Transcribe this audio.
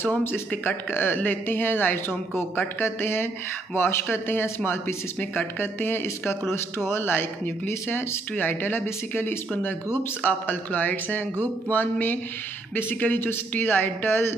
Rhizomes इसके cut लेते हैं, राइजोम को कट करते हैं, वॉश करते हैं, स्मॉल पीसेस में कट करते हैं। इसका cholesterol like nucleus है, स्टीराइडल है बेसिकली। इसके अंदर groups of alkaloids हैं। ग्रुप 1 में बेसिकली जो स्टीराइडल